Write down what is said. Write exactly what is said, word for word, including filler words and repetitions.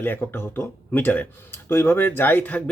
এককটা হতো মিটারে। তো এইভাবে যাই থাকবে।